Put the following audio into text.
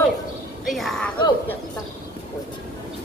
Ây da, Go.